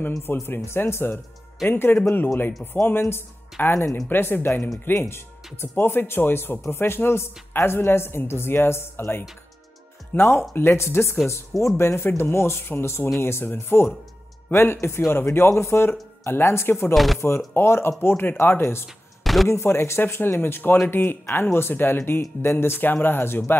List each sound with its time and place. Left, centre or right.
0.3 s speech: left
0.7 s speech: left
1.7 s speech: left
3.6 s speech: left
14.5 s speech: left
16.9 s speech: centre
17.6 s speech: left
19.2 s a sound: centre
19.5 s speech: left
20.1 s speech: left